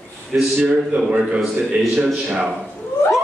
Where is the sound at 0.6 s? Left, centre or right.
Centre.